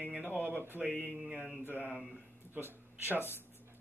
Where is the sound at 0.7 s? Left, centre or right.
Right.